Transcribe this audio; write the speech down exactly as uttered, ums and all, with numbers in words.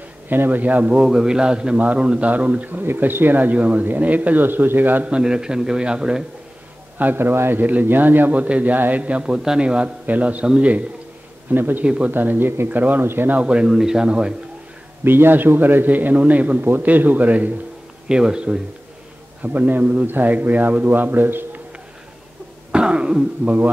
એને પછી આ ભોગ વિલાસ ને મારું ને તારું એ કશી એના જીવનમાં નથી. એને એક જ વસ્તુ છે કે આત્મનિરીક્ષણ, કે ભાઈ આપણે આ કરવા આવ્યા છે. એટલે જ્યાં જ્યાં પોતે જાય ત્યાં પોતાની વાત પહેલાં સમજે અને પછી પોતાને જે કંઈ કરવાનું છે એના ઉપર એનું નિશાન હોય. બીજા શું કરે છે એનું નહીં, પણ પોતે શું કરે છે એ વસ્તુ છે. આપણને એમ બધું થાય કે ભાઈ આ બધું આપણે ભગવાન.